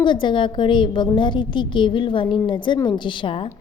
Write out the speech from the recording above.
जगाकडे बघणारी ती केविलवाणी नजर म्हणजे शाळा.